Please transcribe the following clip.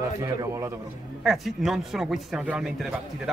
Alla fine abbiamo mollato proprio. Ragazzi, non sono queste naturalmente le partite da